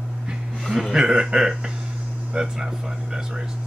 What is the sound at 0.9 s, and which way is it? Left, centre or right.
Speech, centre.